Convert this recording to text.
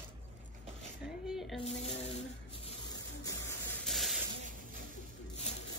Okay, and then